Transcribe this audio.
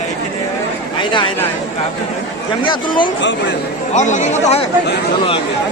जम गया अतुल भाऊ? और लगेगा तो है। चलो आगे।